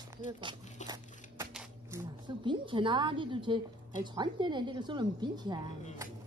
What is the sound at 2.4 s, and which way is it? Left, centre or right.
A woman's voice, centre.